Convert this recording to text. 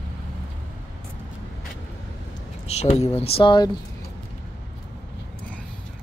Show you inside.